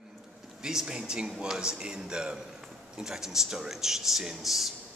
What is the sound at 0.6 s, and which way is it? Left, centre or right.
Speech, centre.